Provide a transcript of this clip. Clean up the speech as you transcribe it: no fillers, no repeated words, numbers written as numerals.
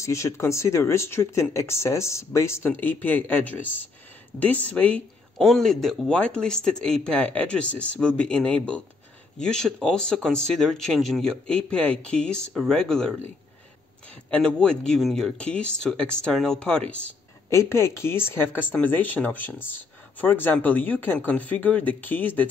You should consider restricting access based on API address. This way, only the whitelisted API addresses will be enabled. You should also consider changing your API keys regularly and avoid giving your keys to external parties. API keys have customization options. For example, you can configure the keys that